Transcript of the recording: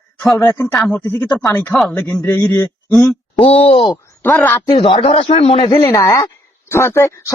সকালবেলা একদিন কাম হতেছি কি তোর পানি খাওয়ার লেগিন রে ই রে ই। ও, তোমার রাত্রি ঝড় ঘরার সময় মনে ফেলি না, হ্যাঁ? তোমার তো।